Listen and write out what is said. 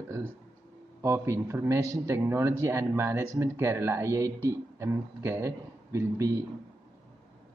Of Information Technology and Management Kerala (IITMK) will be.